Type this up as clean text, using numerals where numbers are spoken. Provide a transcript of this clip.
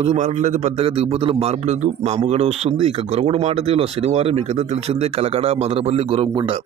రోజు మార్కెట్లో అయితే పెద్దగా దిగుమతులు మార్పు లేదు, మామూలుగానే వస్తుంది. ఇక గుర్రంకొండ మాటలో శనివారం మీకు తెలిసిందే, కలకడ, మదనపల్లి, గుర్రంకొండ.